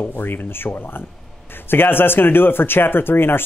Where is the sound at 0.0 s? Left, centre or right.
Left.